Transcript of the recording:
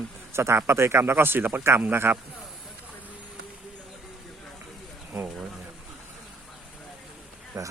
สถาปัตยกรรมแล้วก็ศิลปกรรมนะครับ โอ้โห